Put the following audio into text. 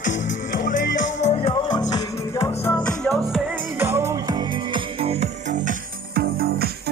有你有我有情有生有死有义。